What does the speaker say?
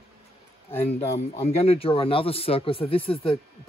And I'm going to draw another circle. So this is the